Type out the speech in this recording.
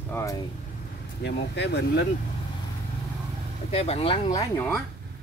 Rồi và một cái bình linh, cái bằng lăng lá nhỏ.